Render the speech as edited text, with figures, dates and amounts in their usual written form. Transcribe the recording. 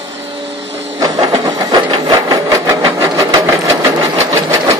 (no speech)